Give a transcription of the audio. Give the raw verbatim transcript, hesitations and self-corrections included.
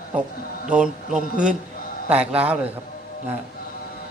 ตกโดนลงพื้นแตกร้าวเลยครับนะ